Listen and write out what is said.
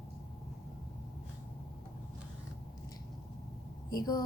이거.